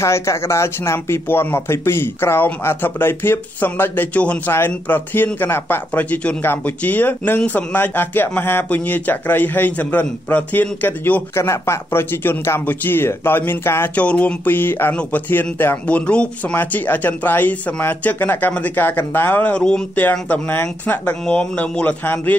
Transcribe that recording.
ខែកក្កដាឆ្នាំ2022 ក្រោមអធិបតីភាពសម្ដេចតេជោហ៊ុនសែន ប្រធានគណបក្សប្រជាជនកម្ពុជា និងសម្ដេចអគ្គមហាពញាចក្រីហេងសំរិន ប្រធានកិត្តិយសគណបក្សប្រជាជនកម្ពុជា ដោយមានការចូលរួមពីអនុប្រធានទាំង4រូប សមាជិកអចិន្ត្រៃយ៍ សមាជិកគណៈកម្មាធិការកណ្ដាល រួមទាំងតំណាងថ្នាក់ដឹកនាំនៅមូលដ្ឋានរាជ។